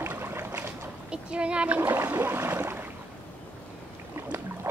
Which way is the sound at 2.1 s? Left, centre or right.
Right.